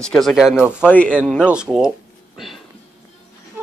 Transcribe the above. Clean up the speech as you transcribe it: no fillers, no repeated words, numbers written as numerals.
It's because I got into a fight in middle school.